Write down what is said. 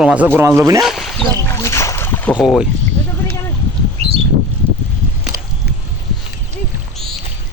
মাছ, গুরা মাছ lobby না? হই।